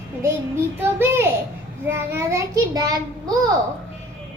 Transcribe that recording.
দেখবি তবে রাঙাদাকে ডাকবো।